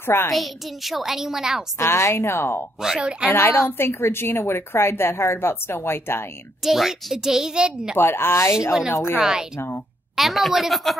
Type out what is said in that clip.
Crying. They didn't show anyone else. They I know. Right. Showed Emma. And I don't think Regina would have cried that hard about Snow White dying. David, no, But she wouldn't have cried. No. Emma would have